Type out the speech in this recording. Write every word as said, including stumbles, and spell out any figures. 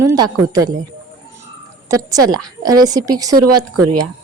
दाखवतले. तर चला, रेसिपीक सुरुवात करूया.